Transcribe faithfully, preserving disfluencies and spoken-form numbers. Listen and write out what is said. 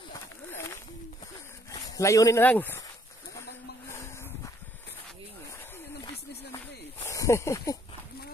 Layunin na lang. Yan ang business na nila eh.